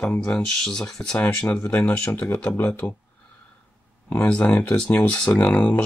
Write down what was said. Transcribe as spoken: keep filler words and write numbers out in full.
Tam wręcz zachwycają się nad wydajnością tego tabletu. Moim zdaniem to jest nieuzasadnione. No,